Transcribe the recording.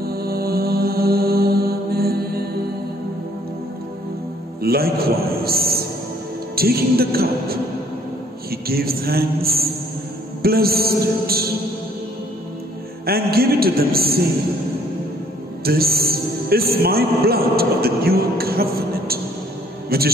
Likewise, taking the cup, he gave thanks, blessed it, and gave it to them, saying, "This is my blood of the new covenant, which is